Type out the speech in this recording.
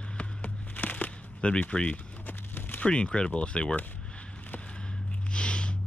That'd be pretty incredible if they were.